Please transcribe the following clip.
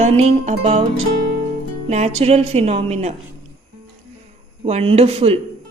Learning about natural phenomena. Wonderful.